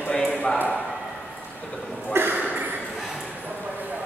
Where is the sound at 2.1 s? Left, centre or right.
Right.